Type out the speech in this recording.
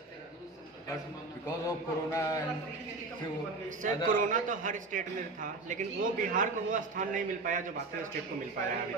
But because of corona and sir, corona तो हर state में था, लेकिन वो बिहार को वो स्थान नहीं मिल पाया जो बाकी स्टेट को मिल पाया अभी।